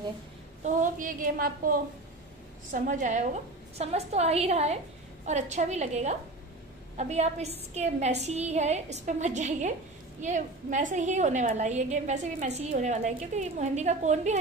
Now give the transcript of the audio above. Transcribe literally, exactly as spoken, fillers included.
तो होप ये गेम आपको समझ आया होगा, समझ तो आ ही रहा है और अच्छा भी लगेगा। अभी आप इसके मैसी है इस पर मत जाइए, ये मैसे ही होने वाला है, ये गेम वैसे भी मैसी ही होने वाला है, क्योंकि मेहंदी का कोन भी।